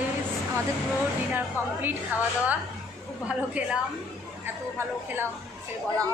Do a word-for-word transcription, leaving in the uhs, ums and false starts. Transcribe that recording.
আমাদের পুরো dinner complete, খাওয়া দাওয়া খুব ভালো খেলাম, এত ভালো খেলাম সে বলা।